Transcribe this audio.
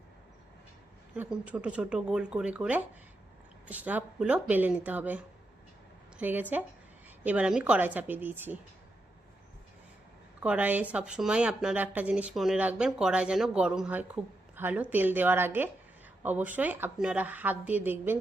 এরকম ছোট ছোট গোল করে করে সবগুলো বেলে নিতে হবে। হয়ে গেছে। এবার আমি কড়াই চাপিয়ে দিয়েছি। কড়াইয়ে সবসময় আপনারা একটা জিনিস মনে রাখবেন, কড়াই যেন গরম হয় খুব ভালো। তেল দেওয়ার আগে অবশ্যই আপনারা হাত দিয়ে দেখবেন।